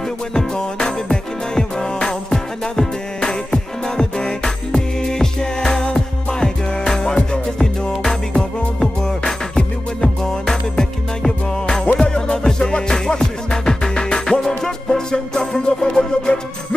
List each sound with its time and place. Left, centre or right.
0.3 s music: centre